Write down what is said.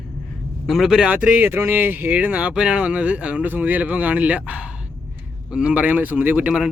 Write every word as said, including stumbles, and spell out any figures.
നമ്മളിപ്പോൾ രാത്രി എത്ര മണിയായി? ഏഴ് നാൽപ്പതിനാണ് വന്നത്. അതുകൊണ്ട് സുമതി ചിലപ്പം കാണില്ല. ഒന്നും പറയാൻ പ- സുമതിയെ കുറ്റം പറഞ്ഞിട്ട്.